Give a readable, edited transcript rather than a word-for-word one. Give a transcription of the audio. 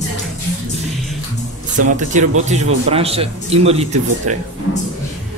Самата ти работиш в бранша, има ли те вътре?